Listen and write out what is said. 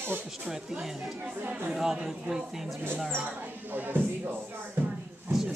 Orchestra at the end with all the great things we learned. It's just